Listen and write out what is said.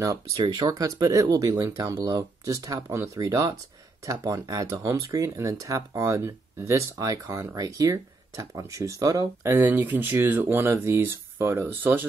Up Siri Shortcuts, but it will be linked down below. Just tap on the three dots, tap on add to home screen, and then tap on this icon right here. Tap on choose photo, and then you can choose one of these photos. So let's just